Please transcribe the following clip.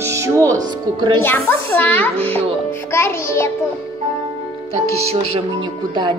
Прическу красивую. Я пошла в карету. Так еще же мы никуда.